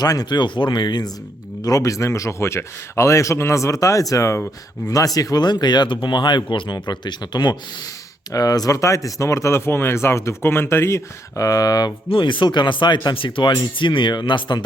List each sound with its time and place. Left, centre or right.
0.0 s speech: left
1.6 s speech: left
8.3 s speech: left
12.1 s speech: left